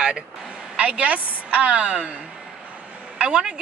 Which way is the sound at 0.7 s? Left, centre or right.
Right.